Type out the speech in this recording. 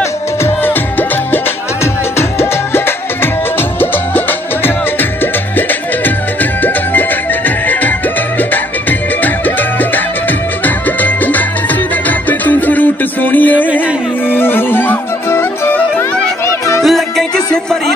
Fruit सोहणिए लगे किसे परी।